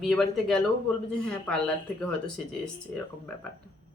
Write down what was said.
বিয়ে বাড়িতে গেলেও বলবে যে হ্যাঁ পার্লার থেকে হয়তো সেজে এসছে, এরকম ব্যাপারটা।